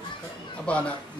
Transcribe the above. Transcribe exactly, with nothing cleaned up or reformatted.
Abana.